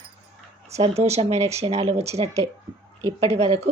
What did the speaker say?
సంతోషమైన క్షణాలు వచ్చినట్టే. ఇప్పటి వరకు.